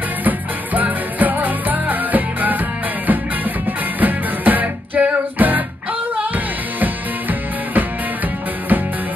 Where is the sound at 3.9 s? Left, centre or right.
Right.